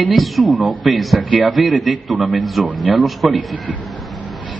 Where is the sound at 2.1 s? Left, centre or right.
Right.